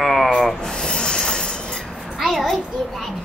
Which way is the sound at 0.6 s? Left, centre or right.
Centre.